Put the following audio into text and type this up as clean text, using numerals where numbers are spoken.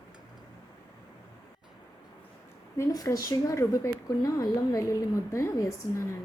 నేను ఫ్రెష్గా రుబ్బి పెట్టుకున్న అల్లం వెల్లుల్లి ముద్ద వేస్తున్నానండి.